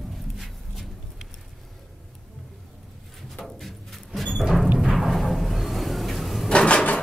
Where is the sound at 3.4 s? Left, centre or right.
Centre.